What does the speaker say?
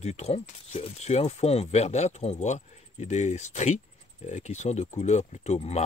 Du tronc, sur un fond verdâtre, on voit des stries qui sont de couleur plutôt marron.